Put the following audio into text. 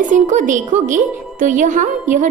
Scene को देखोगे तो यहाँ यह।